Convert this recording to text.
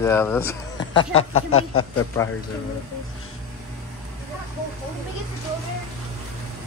Yeah, that's the priors. Can we get the doorbell?